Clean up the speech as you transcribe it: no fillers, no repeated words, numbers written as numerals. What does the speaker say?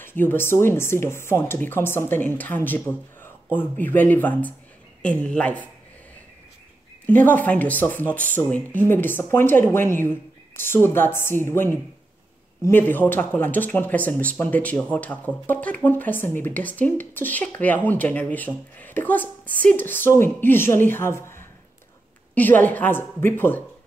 You'll be sowing the seed of fun to become something intangible or irrelevant in life. Never find yourself not sowing. You may be disappointed when you sow that seed, when you made the altar call and just one person responded to your altar call. But that one person may be destined to shake their own generation, because seed sowing usually has ripple.